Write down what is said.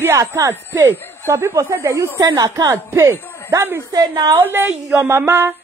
Account pay. Some people say they use 10 account pay. That means say na only your mama.